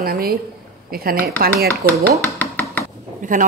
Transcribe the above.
আমি এখানে পানি অ্যাড করব। এখানে।